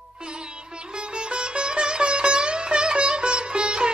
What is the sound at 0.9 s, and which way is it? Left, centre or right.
Sitar, right.